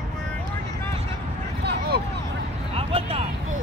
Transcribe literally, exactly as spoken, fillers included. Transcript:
A vuelta.